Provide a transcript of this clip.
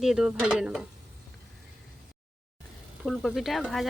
দিয়ে দেবো, ভেজে নেবো। ফুলকপিটা ভাজা।